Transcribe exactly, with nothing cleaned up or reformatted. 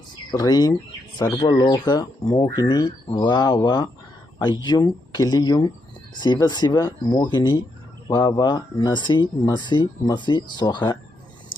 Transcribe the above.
ரீம் சர்வலோக மோகினி வா வா ஐயும் கிளியும் சிவசிவ மோகினி வா வா நசி மசி மசி சொக.